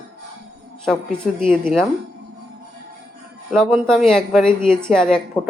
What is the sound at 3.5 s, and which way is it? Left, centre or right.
A woman's voice, centre.